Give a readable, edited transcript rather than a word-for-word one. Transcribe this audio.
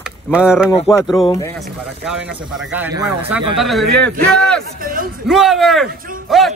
Maga de rango 4. Véngase para acá, véngase para acá de nuevo. Se van a contar desde 10. 10, 9, 8.